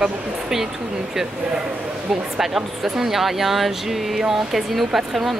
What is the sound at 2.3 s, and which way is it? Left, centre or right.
Speech, centre.